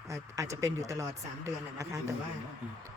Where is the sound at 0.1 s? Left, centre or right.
Centre.